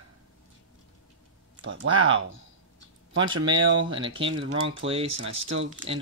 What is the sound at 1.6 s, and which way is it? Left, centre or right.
Speech, right.